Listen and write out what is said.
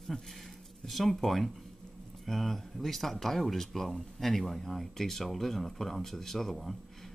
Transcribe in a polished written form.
At some point, at least that diode is blown. Anyway, I desoldered and I put it onto this other one.